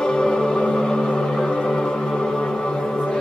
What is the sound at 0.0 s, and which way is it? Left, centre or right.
Music, left.